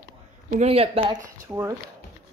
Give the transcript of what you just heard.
We're gonna get back to work.